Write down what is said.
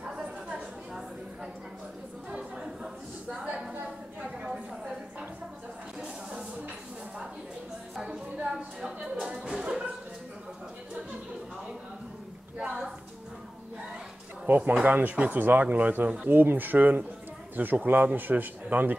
Braucht man gar nicht viel zu sagen, Leute. Oben schön diese Schokoladenschicht, dann die